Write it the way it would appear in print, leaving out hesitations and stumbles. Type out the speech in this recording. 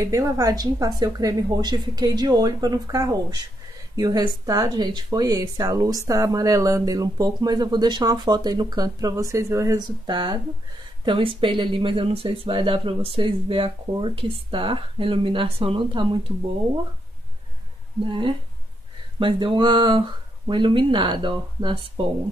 Bem lavadinho, passei o creme roxo e fiquei de olho pra não ficar roxo. E o resultado, gente, foi esse. A luz tá amarelando ele um pouco, mas eu vou deixar uma foto aí no canto pra vocês verem o resultado. Tem um espelho ali, mas eu não sei se vai dar pra vocês ver a cor que está. A iluminação não tá muito boa, né? Mas deu uma iluminada, ó, nas pontas.